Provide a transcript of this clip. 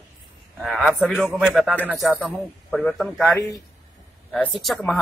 आप सभी लोगों को मैं बता देना चाहता हूं, परिवर्तनकारी शिक्षक।